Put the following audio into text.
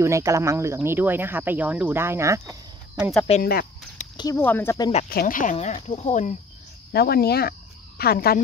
อยู่ในกระมังเหลืองนี้ด้วยนะคะ ไปย้อนดูได้นะ มันจะเป็นแบบ ขี้วัวมันจะเป็นแบบแข็งๆอะทุกคน แล้ววันนี้ผ่านการ